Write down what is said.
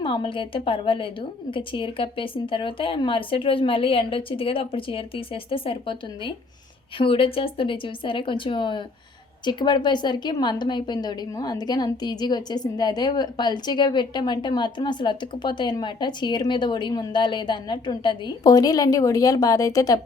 మామూలుగా అయితే పర్వాలేదు. ఇంకా చీర కప్పేసిన తర్వాత మరుసటి రోజు మళ్ళీ ఎండ వచ్చింది కదా, అప్పుడు చీర తీసేస్తే సరిపోతుంది. ఊడొచ్చేస్తుంది చూసారా, కొంచెం చిక్కబడిపోయేసరికి మందం అయిపోయింది ఒడిము, అందుకని అంత ఈజీగా వచ్చేసింది. అదే పల్చిగా పెట్టామంటే మాత్రం అసలు అతుక్కుపోతాయి అనమాట, చీర మీద ఒడియం ఉందా లేదా అన్నట్టు ఉంటుంది. పోనీలండి, ఒడియాల బాధ అయితే.